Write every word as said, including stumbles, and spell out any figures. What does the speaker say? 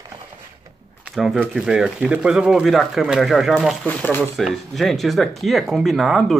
Vamos ver o que veio aqui. Depois eu vou virar a câmera já já, mostro tudo pra vocês. Gente, isso daqui é combinado.